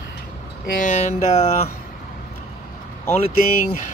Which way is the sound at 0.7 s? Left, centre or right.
Left.